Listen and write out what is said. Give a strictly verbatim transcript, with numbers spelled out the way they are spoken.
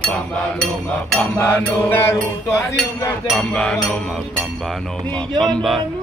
Mapambano, mapambano, Na Ruto si mapambano, mapambano, mapambano.